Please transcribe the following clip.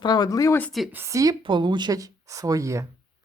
Справедливості всі получать своє.